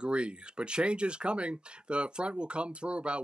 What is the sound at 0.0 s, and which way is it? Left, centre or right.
Speech, right.